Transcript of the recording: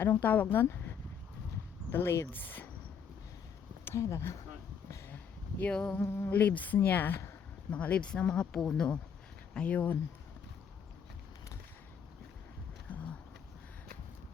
Anong tawag nun? The leaves. Ay, yung leaves niya. Mga leaves ng mga puno. Ayun. Oh.